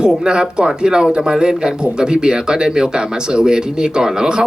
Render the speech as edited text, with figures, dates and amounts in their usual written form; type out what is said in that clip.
ผมนะครับก่อนที่เราจะมาเล่นกันผมกับพี่เบียร์ก็ได้มีโอกาสมา survey ที่นี่ก่อนแล้วก็เข้า